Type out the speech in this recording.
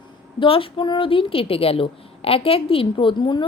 10-15 দিন কেটে গেল। এক একদিন প্রদ্যুম্ন।